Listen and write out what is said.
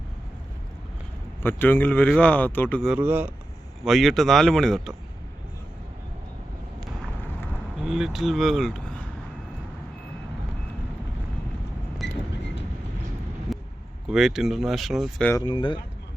പറ്റുമെങ്കിൽ വരിക, അകത്തോട്ട് കയറുക. വൈകിട്ട് 4 മണി തൊട്ട്. Little world Kuwait international ഫെയറിന്റെ.